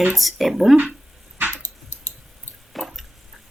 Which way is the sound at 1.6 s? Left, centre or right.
Left.